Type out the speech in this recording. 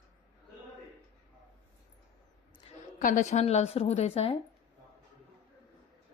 कांदा छान लालसर होऊ द्यायचा आहे.